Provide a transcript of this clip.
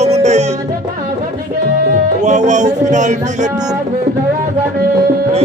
Doomu ndey, waaw waaw, final bi la tuut.